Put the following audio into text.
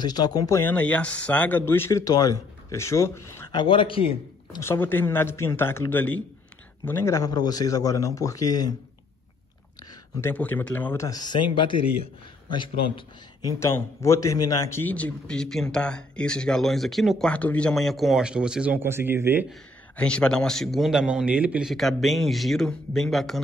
Vocês estão acompanhando aí a saga do escritório, fechou? Agora aqui, eu só vou terminar de pintar aquilo dali. Não vou nem gravar pra vocês agora não, porque não tem porquê, meu telemóvel tá sem bateria. Mas pronto. Então, vou terminar aqui de pintar esses galões aqui no quarto vídeo amanhã com o Austin. Vocês vão conseguir ver. A gente vai dar uma segunda mão nele para ele ficar bem em giro, bem bacana.